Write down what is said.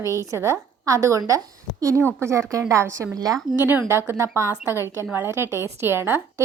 വേവിച്ചത്. അതുകൊണ്ട് ഇനി ഉപ്പ് ചേർക്കേണ്ട ആവശ്യമില്ല. ഇങ്ങനെ ഉണ്ടാക്കുന്ന പാസ്ത കഴിക്കാൻ വളരെ ടേസ്റ്റിയാണ്.